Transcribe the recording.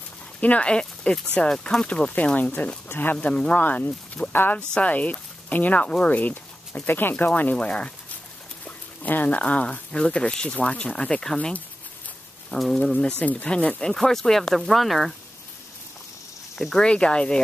You know, it's a comfortable feeling to have them run out of sight, and you're not worried. Like, they can't go anywhere. And here, look at her. She's watching. Are they coming? Oh, little Miss Independent. And, of course, we have the runner, the gray guy there.